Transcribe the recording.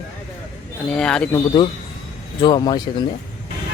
અને આ રીતનું બધું જોવા મળશે તમને.